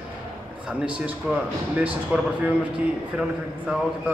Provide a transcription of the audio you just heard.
Þannig sé sko, lið sem skora bara 4 mörk í fyrri hálfleik, það á ekkert.